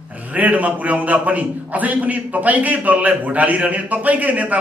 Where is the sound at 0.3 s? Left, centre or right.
Right.